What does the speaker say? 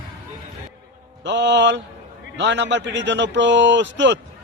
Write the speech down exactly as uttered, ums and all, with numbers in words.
দল নয় নম্বর পিটির জন্য প্রস্তুত।